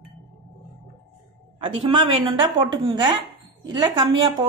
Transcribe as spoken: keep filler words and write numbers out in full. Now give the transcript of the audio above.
அதிகமாக வேணும்டா போட்டுக்குங்க, இல்லை கம்மியாக போ.